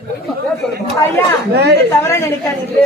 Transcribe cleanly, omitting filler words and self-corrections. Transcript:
ஐயா, தவறா நினைக்காதீங்க.